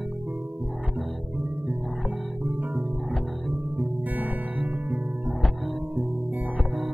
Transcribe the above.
(no speech)